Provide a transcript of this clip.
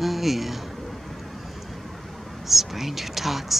Oh, yeah. Sprained your tocks.